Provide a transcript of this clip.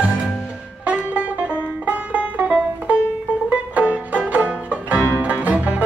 (no speech)